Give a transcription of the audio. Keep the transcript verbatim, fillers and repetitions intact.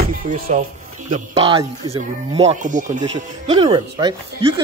see for yourself, the body is in remarkable condition. Look at the rims, right? You can